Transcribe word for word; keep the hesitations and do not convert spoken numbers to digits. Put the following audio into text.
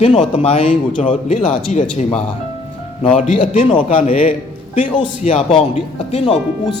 သင်းတော်သမိုင်းကိုကျွန်တော်လေ့လာကြည့်တဲ့ချိန်မှာနော်ဒီအသင်းတော်ကနေသင်းအုပ်ဆရာပေါင်းဒီအသင်းတော်ကိုဦး